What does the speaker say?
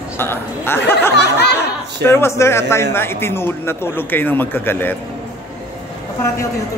Pero was there a time na natulog kayo ng magkagalit? Parati ako tinutulog.